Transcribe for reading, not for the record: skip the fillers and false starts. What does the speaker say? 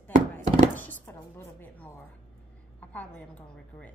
That right there. Let's just put a little bit more. I probably am going to regret